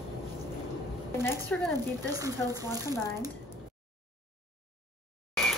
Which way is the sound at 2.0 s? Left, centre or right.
Centre.